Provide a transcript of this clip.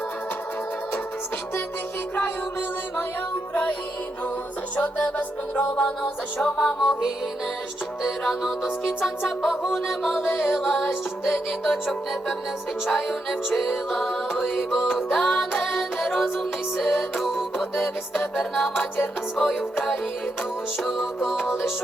Світе тихий краю, милий моя Україно, за що тебе сплюндровано, за що, мамо, гинеш? Чи ти рано до схід сонця Богу не молилась, чи ти діточок непевне звичаю не вчила? Ой, Богдане, нерозумний сину, подивись тепер на матір, на свою Вкраїну, що коли.